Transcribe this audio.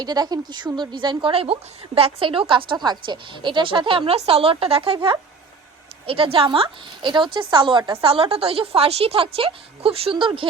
এটা দেখেন কি সুন্দর ডিজাইন করা এবং ব্যাক সাইডেও কাজটা থাকছে। এটার সাথে আমরা সালোয়ারটা দেখাই ভাই। এটা জামা, এটা হচ্ছে সালোয়ারটা। সালোয়ারটা তো এই যে ফার্সি থাকছে, খুব সুন্দর।